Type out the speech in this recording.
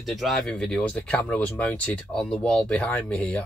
The driving videos, the camera was mounted on the wall behind me here.